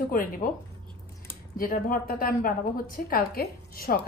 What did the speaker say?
করে নিব, যেটার ভর্তাটা আমি বানাবো হচ্ছে কালকে সকাল।